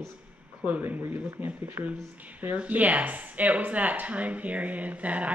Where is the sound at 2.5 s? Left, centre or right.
Right.